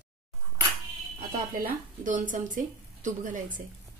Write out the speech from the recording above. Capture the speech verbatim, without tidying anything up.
आता आपल्याला दोन चमचे तूप घालायचे.